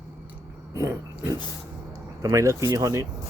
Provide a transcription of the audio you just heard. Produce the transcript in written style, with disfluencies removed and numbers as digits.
ทำไมเลือกกินยี่ห้อนี้